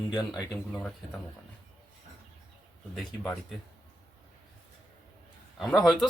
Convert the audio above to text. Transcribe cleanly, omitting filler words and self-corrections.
Indian আইটেমগুলো আমরা খেতাম ওখানে। তো দেখি বাড়িতে আমরা হয়তো।